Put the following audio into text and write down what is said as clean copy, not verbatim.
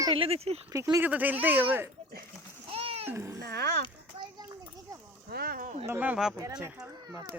ঠেলে দিচ্ছি, পিকনিকে তো ঠেলতেই হবে। দমে ভাব হচ্ছে ভাতে।